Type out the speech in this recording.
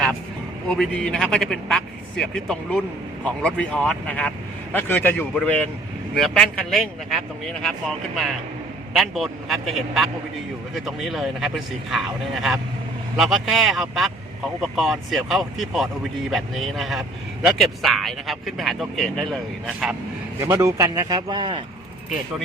ครับ OBD นะครับก็จะเป็นปลั๊กเสียบที่ตรงรุ่นของรถ Vios นะครับ ก็คือจะอยู่บริเวณเหนือแป้นคันเร่งนะครับ ตรงนี้นะครับมองขึ้นมาด้านบนนะครับจะเห็นปลั๊ก OBD อยู่ก็คือตรงนี้เลยนะครับ เป็นสีขาวเนี่ยนะครับ เราก็แค่เอาปลั๊กของอุปกรณ์เสียบเข้าที่พอร์ต OBD แบบนี้นะครับ แล้วเก็บสายนะครับขึ้นไปหาตัวเกจได้เลยนะครับ เดี๋ยวมาดูกันนะครับว่าเกจตัว